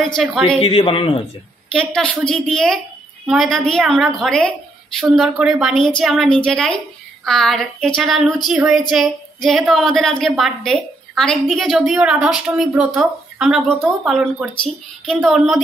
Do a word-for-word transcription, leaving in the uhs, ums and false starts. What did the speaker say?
হয়েছে ঘরে। কি দিয়ে বানানো হয়েছে? কেকটা সুজি দিয়ে, ময়দা দিয়ে আমরা ঘরে সুন্দর করে বানিয়েছি আমরা নিজেরাই। আর এছাড়া লুচি হয়েছে, যেহেতু আমাদের আজকে বার্থডে। আরেকদিকে যদিও রাধাষ্টমী ব্রত, আমরা ব্রতও পালন করছি, কিন্তু অন্য।